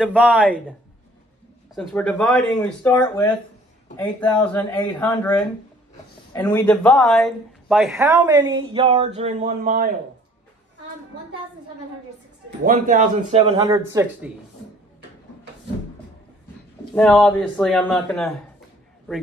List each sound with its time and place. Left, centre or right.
0.0 s speech: centre
1.8 s speech: centre
6.3 s speech: centre; by 9.8 s right
12.4 s speech: right; by 14.3 s centre
16.9 s speech: centre